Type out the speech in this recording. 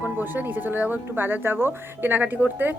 এখন বসে নিচে চলে যাবো, একটু বাজার যাবো কেনাকাটি করতে।